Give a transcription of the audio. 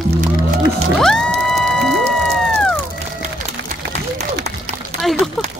아이고.